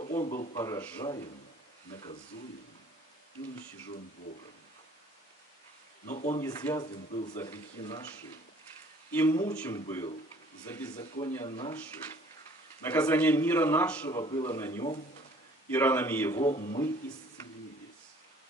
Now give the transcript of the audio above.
Он был поражаем, наказуем и уничтожен Богом. Но Он изъязвлен был за грехи наши и мучим был за беззакония наши. Наказание мира нашего было на нем, и ранами его мы исцелились.